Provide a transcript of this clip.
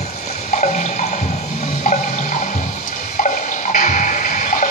(no speech)